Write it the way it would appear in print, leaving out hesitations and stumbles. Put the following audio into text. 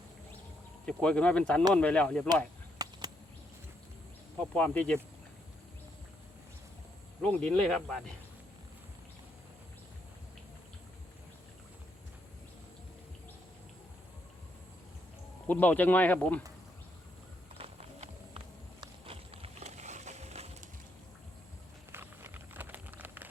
จะกวยขึ้นมาเป็นสันโน้นไปแล้วเรียบร้อย พอพร้อมที่จะ ลงดินเลยครับบาดนี้ ขุดเบาจังน้อยครับผม